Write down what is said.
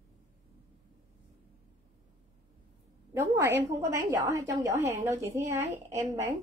Đúng rồi, em không có bán giỏ hay trong giỏ hàng đâu chị Thúy Ái, em bán.